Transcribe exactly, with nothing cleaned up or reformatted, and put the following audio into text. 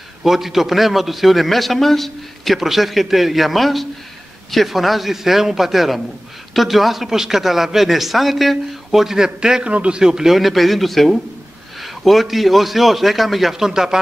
Ότι το Πνεύμα του Θεού είναι μέσα μας και προσεύχεται για μας και φωνάζει «Θεέ μου, Πατέρα μου». Τότε ο άνθρωπος καταλαβαίνει, αισθάνεται ότι είναι τέκνον του Θεού πλέον, είναι παιδί του Θεού, ότι ο Θεός έκαμε για αυτόν τα πάντα.